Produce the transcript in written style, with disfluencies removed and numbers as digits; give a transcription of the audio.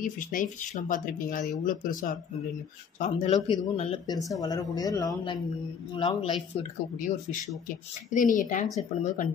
Fish, knife ஃபிஷ்லாம் பார்த்துருப்பீங்களா, அது எவ்வளோ பெருசாக இருக்கும் அப்படின்னு. ஸோ அந்தளவுக்கு இதுவும் நல்ல பெருசாக வளரக்கூடிய லாங் லைஃப் இருக்கக்கூடிய ஒரு ஃபிஷ். ஓகே, இது நீங்கள் டேங்க் செட் பண்ணும்போது.